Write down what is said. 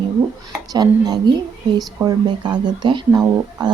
ನೀವು ಚೆನ್ನಾಗಿ ಬೇಯಿಸ್ಕೊಳ್ಬೇಕಾಗತ್ತೆ. ನಾವು.